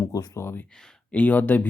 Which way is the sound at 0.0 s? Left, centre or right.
Left.